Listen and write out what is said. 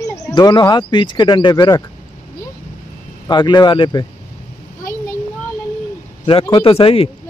दोनों हाथ बीच के डंडे पे रख, अगले वाले पे। भाई नहीं ना, नहीं। रखो तो सही।